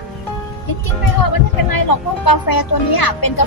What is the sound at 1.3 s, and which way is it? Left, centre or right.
Speech, left.